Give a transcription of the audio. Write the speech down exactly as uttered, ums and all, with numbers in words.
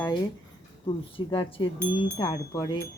তুলসী গাছে দিই, তারপরে।